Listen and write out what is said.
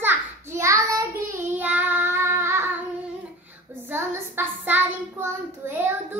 De alegria. Os anos passaram enquanto eu